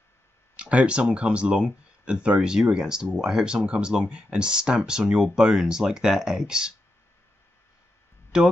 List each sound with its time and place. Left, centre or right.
0.6 s speech: right
8.3 s speech: centre